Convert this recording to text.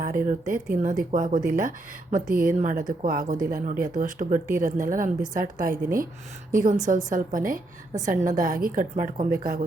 ನಾರಿರುತ್ತೆ, ತಿನ್ನೋದಕ್ಕೂ ಆಗೋದಿಲ್ಲ ಮತ್ತು ಏನು ಮಾಡೋದಕ್ಕೂ ಆಗೋದಿಲ್ಲ. ನೋಡಿ, ಅದು ಅಷ್ಟು ಗಟ್ಟಿ ಇರೋದನ್ನೆಲ್ಲ ನಾನು ಬಿಸಾಡ್ತಾ ಇದ್ದೀನಿ. ಈಗ ಒಂದು ಸ್ವಲ್ಪ ಸ್ವಲ್ಪನೇ ಸಣ್ಣದಾಗಿ ಕಟ್ ಮಾಡ್ಕೊಬೇಕಾಗುತ್ತೆ.